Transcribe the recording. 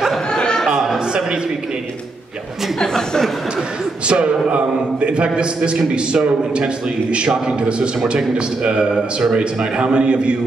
73 Canadian. Yeah. So, in fact, this can be so intensely shocking to the system. We're taking this survey tonight. How many of you